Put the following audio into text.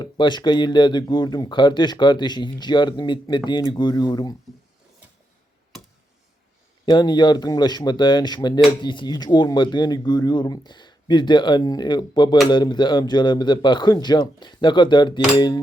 Başka yerlerde gördüm, kardeş kardeşe hiç yardım etmediğini görüyorum. Yani yardımlaşma, dayanışma neredeyse hiç olmadığını görüyorum. Bir de anne, babalarımıza, amcalarımıza bakınca ne kadar değerli.